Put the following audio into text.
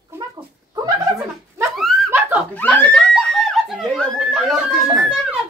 کمک کن. کمک کن. مکو مکو. یه بکشمش.